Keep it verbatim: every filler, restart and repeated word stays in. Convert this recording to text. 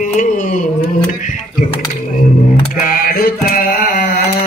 ತೂಗಾಡುತ್ತಾ.